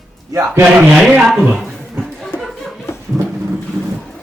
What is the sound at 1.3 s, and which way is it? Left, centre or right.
Speech, centre.